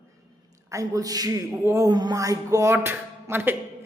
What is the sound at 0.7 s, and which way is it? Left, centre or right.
Speech, right.